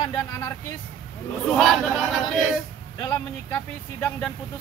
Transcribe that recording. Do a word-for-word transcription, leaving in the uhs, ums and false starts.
Dan anarkis. Kerusuhan dan anarkis. Dalam menyikapi sidang dan putusan.